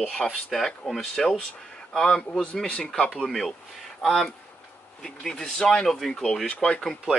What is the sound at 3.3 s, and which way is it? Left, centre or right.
Speech, centre.